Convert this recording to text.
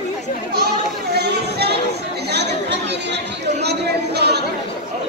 All of your assets, and now they're coming after your mother and father.